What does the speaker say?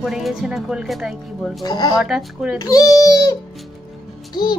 পড়ে গেছে না কলকাতায়, কি বলবো, হঠাৎ করে। কি?